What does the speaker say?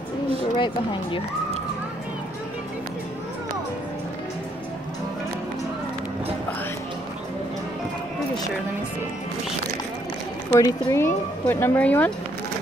We're right behind you. Pretty sure, let me see. For sure. 43? What number are you on?